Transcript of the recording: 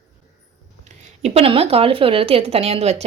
இப்போ நம்ம காலிஃப்ளவர் எடுத்து எடுத்து தனியாக வந்து.